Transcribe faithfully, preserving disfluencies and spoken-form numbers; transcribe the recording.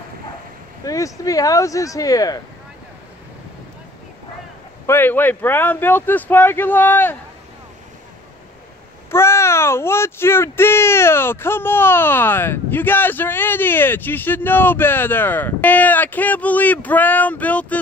There used to be houses here. Wait, wait, Brown built this parking lot? Brown, what's your deal? Come on. You guys are idiots. You should know better. Man, I can't believe Brown built this.